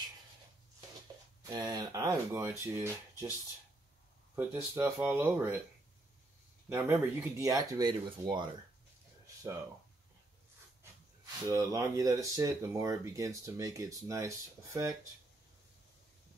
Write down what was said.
And I'm going to just put this stuff all over it. Now remember, you can deactivate it with water. So the longer you let it sit, the more it begins to make its nice effect.